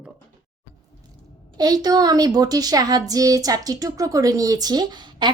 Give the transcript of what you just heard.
এই তো আমি বটির সাহায্যে চারটি টুকরো করে নিয়েছি।